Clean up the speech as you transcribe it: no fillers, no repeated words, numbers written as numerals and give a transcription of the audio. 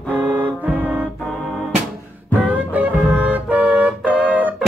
(no speech)